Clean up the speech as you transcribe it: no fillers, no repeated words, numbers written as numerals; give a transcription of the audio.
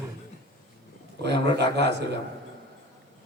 ওই আমরা ঢাকা আসছিলাম।